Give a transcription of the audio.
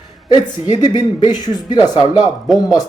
Evet, 7501 hasarla bombastik.